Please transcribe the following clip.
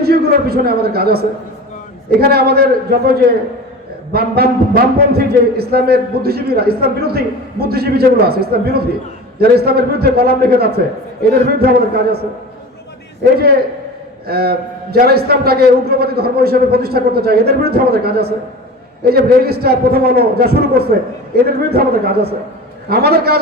এনজিওগুলোর পিছনে আমাদের কাজ আছে। এখানে আমাদের যত যে বামপন্থী যে ইসলামের বুদ্ধিজীবীরা, ইসলাম বিরোধী বুদ্ধিজীবী যেগুলো আছে, ইসলাম বিরোধী যারা ইসলামের বিরুদ্ধে কলাম লিখে যাচ্ছে, এদের বিরুদ্ধে আমাদের কাজ আছে। এই যে যারা ইসলামটাকে উগ্রবাদী ধর্ম হিসেবে প্রতিষ্ঠা করতে চায়, এদের বিরুদ্ধে আমাদের কাজ আছে। এই যে ডেইলি স্টার, প্রথম আলো যা শুরু করছে, এদের বিরুদ্ধে আমাদের কাজ আছে। আমাদের কাজ।